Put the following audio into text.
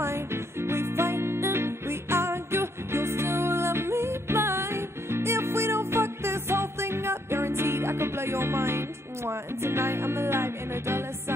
We fight and we argue, you'll still love me blind. If we don't fuck this whole thing up, guaranteed I could blow your mind. And tonight I'm alive, ain't no dollar sign.